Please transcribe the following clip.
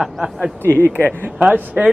ठीक है, हाँ।